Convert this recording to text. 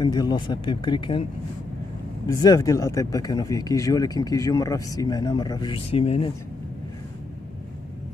ديال l'OCP بكري كان بزاف ديال الأطباء كانوا فيه كيجيو، ولكن كيجيو مرة في السيمانة، مرة في جوج سيمانات.